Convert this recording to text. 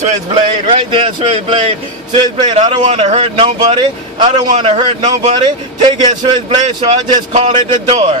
Switchblade, right there, Switchblade. Switchblade, I don't want to hurt nobody. I don't want to hurt nobody. Take it, Switchblade, so I just call it the door.